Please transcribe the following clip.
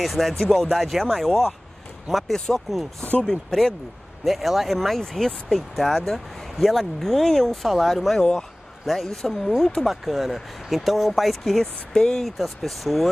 Né, a desigualdade é maior, uma pessoa com subemprego, né, ela é mais respeitada e ela ganha um salário maior, né? Isso é muito bacana. Então é um país que respeita as pessoas.